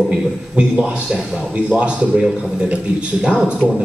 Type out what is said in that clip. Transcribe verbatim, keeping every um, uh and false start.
Beaver. We lost that route. We lost the rail coming to the beach. So now it's going to